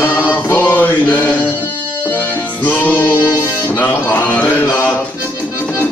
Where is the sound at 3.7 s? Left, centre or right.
Left.